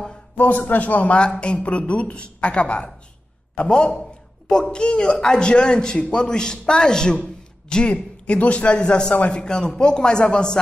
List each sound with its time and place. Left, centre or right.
0.4 s a man's voice: left